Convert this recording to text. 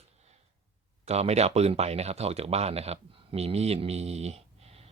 ก็ไม่ได้เอาปืนไปนะครับ ถ้าออกจากบ้านนะครับ มีมีดมี